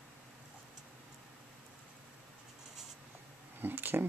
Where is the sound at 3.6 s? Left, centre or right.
Right.